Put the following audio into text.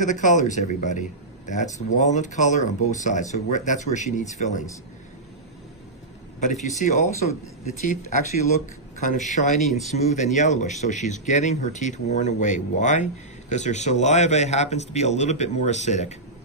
At the colors, everybody. That's the walnut color on both sides. So that's where she needs fillings. But if you see also, the teeth actually look kind of shiny and smooth and yellowish. So she's getting her teeth worn away. Why? Because her saliva happens to be a little bit more acidic.